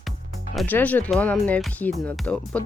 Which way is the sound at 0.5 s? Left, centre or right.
Centre.